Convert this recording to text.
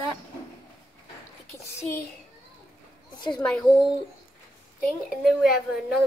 You can see this is my whole thing, and then we have another.